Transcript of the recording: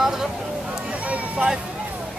4, 5.